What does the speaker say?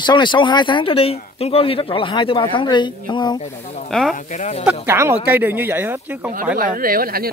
Sau này sau 2 tháng trở đi, chúng có ghi rất rõ là 2 tới 3 tháng trở đi, đúng không? Đó, tất cả mọi cây đều như vậy hết chứ không phải là.